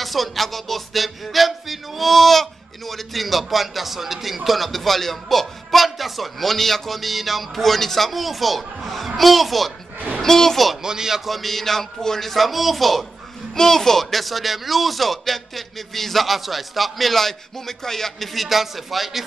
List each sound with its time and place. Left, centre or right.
0.0 s music: centre
4.5 s a man's voice: centre
7.5 s speech: centre
9.9 s a sound: right
10.2 s speech: centre
10.8 s speech: right
11.2 s speech: centre
13.6 s speech: centre
14.1 s speech: centre
18.2 s speech: centre